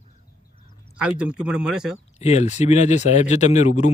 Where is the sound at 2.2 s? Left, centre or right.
Left.